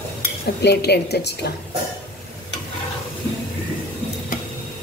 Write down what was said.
பிளேட்டில் எடுத்து வச்சுக்கலாம்.